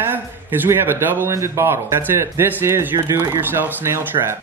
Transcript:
Is we have a double-ended bottle. That's it. This is your do-it-yourself snail trap.